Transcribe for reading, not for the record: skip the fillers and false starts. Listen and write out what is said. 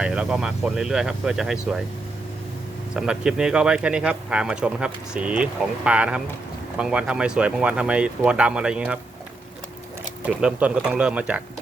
แล้วก็มาคนเรื่อยๆครับเพื่อจะให้สวย สำหรับคลิปนี้ก็ไว้แค่นี้ครับพามาชมครับ สีของปลานะครับ บางวันทำไมสวยบางวันทำไมตัวดำอะไรอย่างเงี้ยครับ จุดเริ่มต้นก็ต้องเริ่มมาจาก